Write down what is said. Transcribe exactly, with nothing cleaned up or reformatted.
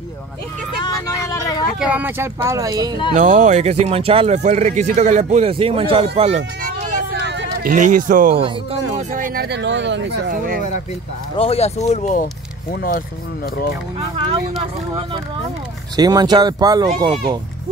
Es que se pone, no, ya la Es que va a manchar el palo ahí. No, es que sin mancharlo, fue el requisito que le puse, sin manchar el palo. Y le hizo. ¿Cómo se va a llenar de lodo, mi suave? Rojo y azul, vos. Uno azul, uno rojo. Ajá, uno azul, uno rojo. Sin manchar el palo, Coco.